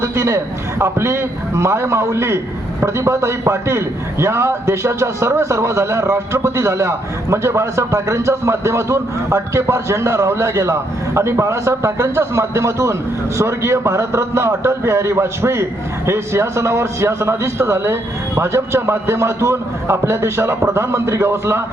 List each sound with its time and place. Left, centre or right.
0.0 s a man's voice: right